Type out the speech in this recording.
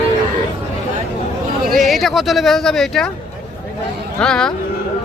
এটা কত হলে বেচা যাবে এটা? হ্যাঁ হ্যাঁ।